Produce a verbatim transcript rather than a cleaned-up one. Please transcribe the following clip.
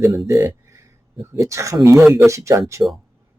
되는데 그게 참 이해하기가 쉽지 않죠.